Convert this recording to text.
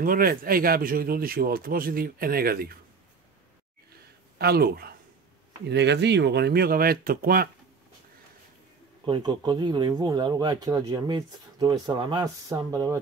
In corrente e i capi sono i 12 volt positivo e negativo. Allora, il negativo con il mio cavetto qua, con il coccodrillo in fondo alla cacchia la mettere dove sta la massa.